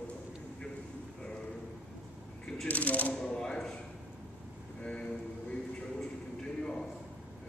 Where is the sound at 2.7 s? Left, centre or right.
Left.